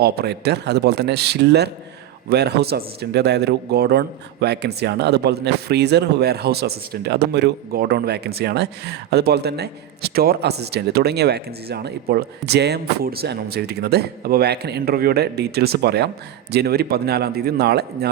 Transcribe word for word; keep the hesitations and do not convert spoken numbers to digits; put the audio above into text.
Operator, അതുപോലെ തന്നെ chiller wear house assistant, അതായത് ഒരു ഗോഡൗൺ വാക്കൻസിയാണ്. അതുപോലെ തന്നെ freezer wear house assistant, അതും ഒരു ഗോഡൗൺ വാക്കൻസിയാണ്. അതുപോലെ തന്നെ സ്റ്റോർ അസിസ്റ്റൻറ്റ് തുടങ്ങിയ വാക്കൻസീസാണ് ഇപ്പോൾ J M foods announce ചെയ്തിരിക്കുന്നത്. അപ്പോൾ വാക്കിൻ ഇന്റർവ്യൂയുടെ ഡീറ്റെയിൽസ് പറയാം. ജനുവരി പതിനാലാം തീയതി, നാളെ.